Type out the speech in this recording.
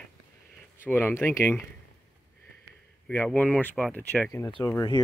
That's what I'm thinking. We got one more spot to check, and it's over here.